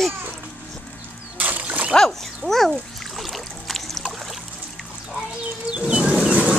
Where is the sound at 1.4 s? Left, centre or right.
Right.